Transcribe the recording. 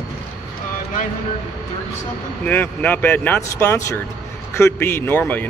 930 something. Yeah, not bad. Not sponsored. Could be Norma, you